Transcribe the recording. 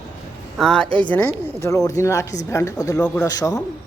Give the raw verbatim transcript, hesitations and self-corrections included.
আর এই জন্য এটা হলো অরিজিনাল আকিজ ব্র্যান্ডের, ওদের লোগোটা সহ।